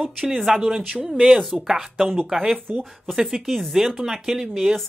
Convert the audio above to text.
Utilizar durante um mês o cartão do Carrefour, você fica isento naquele mês.